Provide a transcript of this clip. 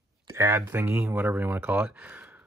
ad thingy, whatever you want to call it.